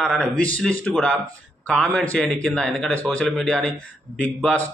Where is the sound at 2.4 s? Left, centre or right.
Centre.